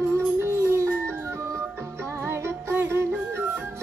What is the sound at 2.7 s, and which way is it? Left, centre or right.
Music, right.